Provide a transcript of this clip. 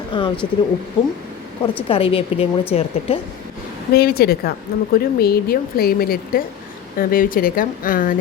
ആവശ്യത്തിന് ഉപ്പും കുറച്ച് കറിവേപ്പിലയും കൂടെ ചേർത്തിട്ട് വേവിച്ചെടുക്കാം. നമുക്കൊരു മീഡിയം ഫ്ലെയിമിലിട്ട് വേവിച്ചെടുക്കാം.